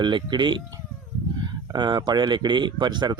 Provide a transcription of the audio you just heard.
ലക്കിടി, പഴയ ലക്കിടി പരിസരത്ത്.